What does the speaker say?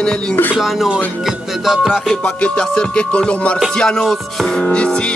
El insano, el que te da traje pa' que te acerques con los marcianos. Y sí.